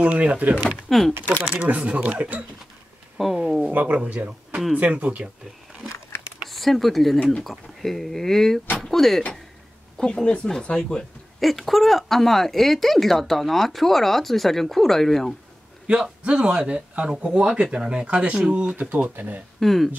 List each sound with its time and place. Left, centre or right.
0.0 s speech: right
0.6 s speech: centre
0.8 s speech: centre
1.6 s speech: right
3.4 s speech: centre
3.7 s speech: right
6.4 s speech: centre
15.9 s speech: centre
19.6 s speech: centre